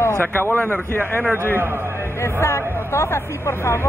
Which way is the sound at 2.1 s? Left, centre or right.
Left.